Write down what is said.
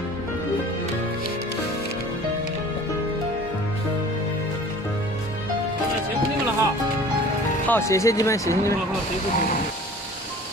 辛苦你们了哈。好，谢谢你们，谢谢你们。好，辛苦辛苦。